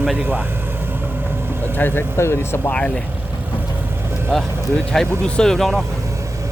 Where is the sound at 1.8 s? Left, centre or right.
Left.